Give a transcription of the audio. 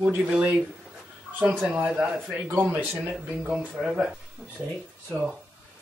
Would you believe something like that? If it had gone missing, it had been gone forever. See, so.